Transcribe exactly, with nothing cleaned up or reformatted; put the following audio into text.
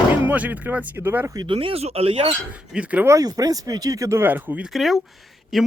Він може відкриватися і доверху, і донизу, але я відкриваю, в принципі, тільки доверху. Відкрив. І